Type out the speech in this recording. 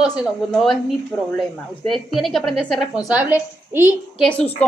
Si no, no es mi problema. Ustedes tienen que aprender a ser responsables y que sus